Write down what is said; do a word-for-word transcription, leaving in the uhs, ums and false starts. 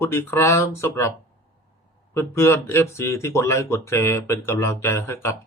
คุณอีกครั้งสำหรับ เพื่อนๆ เอฟ ซี ที่กดไลค์กดแชร์เป็นกำลังใจให้กับ